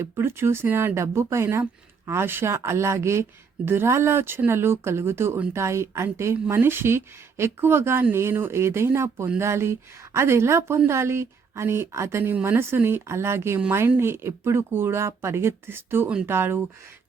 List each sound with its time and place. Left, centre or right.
0.0 s speech: right